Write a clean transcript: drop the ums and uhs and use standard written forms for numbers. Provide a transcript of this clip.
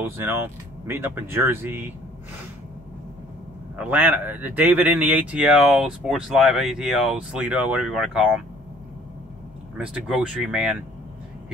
You know, meeting up in Jersey, Atlanta, David in the ATL, Sports Live ATL, Sleeto, whatever you want to call him, Mr. Grocery Man.